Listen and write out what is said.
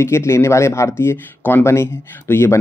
Wicket लेने वाले भारतीय कौन बने हैं? तो ये बने।